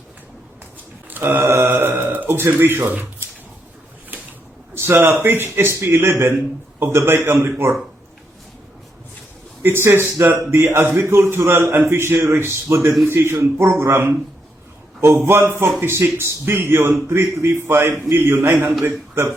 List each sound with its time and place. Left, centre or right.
1.1 s speech: right
4.7 s a sound: right
5.2 s a man's voice: right
5.7 s a man's voice: right
6.0 s a man's voice: right
9.6 s a man's voice: right
13.7 s a man's voice: right
15.3 s a man's voice: right